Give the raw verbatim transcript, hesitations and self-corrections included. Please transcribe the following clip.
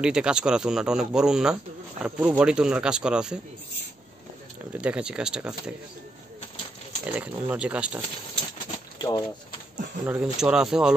বডিতে কাজ করা আছে, ওড়নাটা অনেক বড় ওড়না, আর পুরো বডিতে ওড়নার কাজ করা আছে। আমি একটু দেখাচ্ছি কাজটা কাছ থেকে। এই দেখেন ওড়নার যে কাজটা আছে, চড়া আছে, ওড়নাটা কিন্তু চড়া আছে। অল।